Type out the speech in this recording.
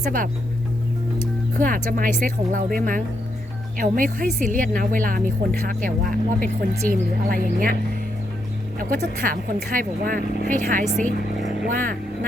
จะแบบ คืออาจจะ mindset ของเราด้วยมั้ง แอลไม่ค่อยซีเรียสนะ เวลามีคนทักแอลว่าเป็นคนจีนหรืออะไรอย่างเงี้ย แอลก็จะถามคนไข้บอกว่าให้ทายซิว่า